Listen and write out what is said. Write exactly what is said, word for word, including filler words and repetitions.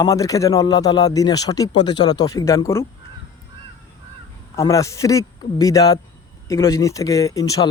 আমাদেরকে যেন আল্লাহ তাআলা দিনের সঠিক পথে চলা তৌফিক দান করুক। আমরা শিরক, বিদাত এগুলো জিনিস থেকে ইনশাআল্লাহ।